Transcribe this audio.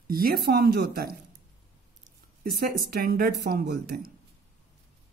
ये फॉर्म जो होता है इसे स्टैंडर्ड फॉर्म बोलते हैं।